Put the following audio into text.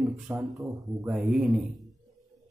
नुकसान तो होगा ही नहीं।